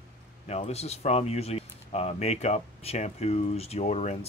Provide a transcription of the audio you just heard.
Now this is from usually makeup, shampoos, deodorants.